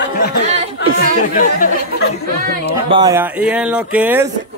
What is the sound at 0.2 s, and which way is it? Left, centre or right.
Speech, left.